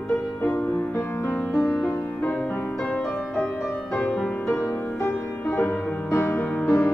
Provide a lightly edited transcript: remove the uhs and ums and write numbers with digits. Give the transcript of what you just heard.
(no speech)